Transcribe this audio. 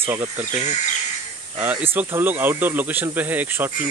स्वागत करते हैं। इस वक्त हम लोग आउटडोर लोकेशन पे हैं एक शॉर्ट फिल्म।